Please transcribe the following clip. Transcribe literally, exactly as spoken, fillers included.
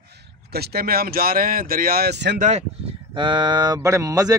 कश्ते में हम जा रहे हैं, दरियाए सिंध है, आ, बड़े मज़े।